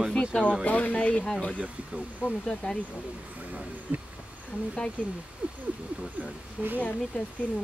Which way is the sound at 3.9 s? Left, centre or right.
Right.